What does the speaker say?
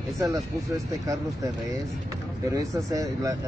Esas las puso este Carlos Terrés, pero esas,